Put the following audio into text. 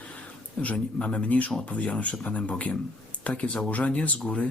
Że mamy mniejszą odpowiedzialność przed Panem Bogiem. Takie założenie z góry.